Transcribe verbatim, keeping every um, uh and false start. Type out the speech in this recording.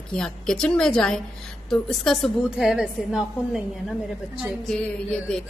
लड़कियां किचन में जाएं तो इसका सबूत है, वैसे नाखून नहीं है ना मेरे बच्चे के, ये देख।